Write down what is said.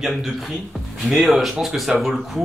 Gamme de prix, mais je pense que ça vaut le coup.